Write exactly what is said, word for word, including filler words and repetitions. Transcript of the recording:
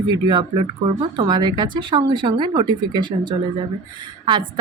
Video upload করব, তোমাদের কাছে সঙ্গে সঙ্গে নোটিফিকেশান চলে যাবে। আজ।